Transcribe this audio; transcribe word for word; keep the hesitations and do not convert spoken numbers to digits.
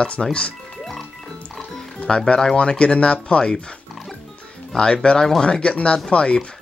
That's nice. I bet I want to get in that pipe. I bet I want to get in that pipe.